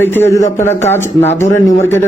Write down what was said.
থেকে যদি আপনারা কাজ না ধরেন নিউ মার্কেটের।